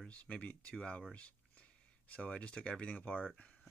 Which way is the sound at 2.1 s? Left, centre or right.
Left.